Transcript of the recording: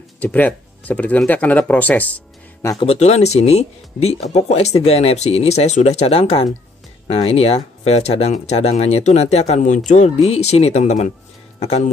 Jebret. Seperti itu, nanti akan ada proses. Nah, kebetulan di sini di Poco X3 NFC ini saya sudah cadangkan. Nah, ini ya, file cadangannya itu nanti akan muncul di sini teman-teman. Akan